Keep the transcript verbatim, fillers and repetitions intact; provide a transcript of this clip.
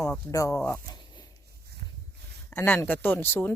อกดอก อันนั้นก็ต้นศูนย์